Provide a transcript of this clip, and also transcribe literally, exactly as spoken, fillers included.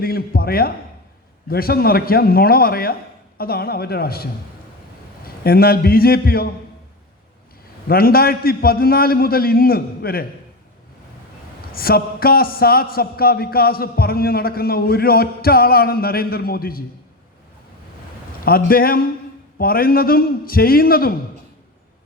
എന്തെങ്കിലും പറയാ, വിഷം നിറയ്ക്കുക, നുണ പറയുക, അതാണ് അവരുടെ രാഷ്ട്രീയം. എന്നാൽ ബി ജെ പിയോ രണ്ടായിരത്തി പതിനാല് മുതൽ ഇന്ന് വരെ സബ്കാ സാത്ത് സബ്കാ വികാസ് പറഞ്ഞ് നടക്കുന്ന ഒരു ഒറ്റ ആളാണ് നരേന്ദ്രമോദിജി. അദ്ദേഹം പറയുന്നതും ചെയ്യുന്നതും.